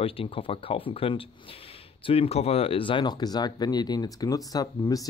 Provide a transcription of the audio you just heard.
Euch den Koffer kaufen könnt. Zu dem Koffer sei noch gesagt, wenn ihr den jetzt genutzt habt, müsst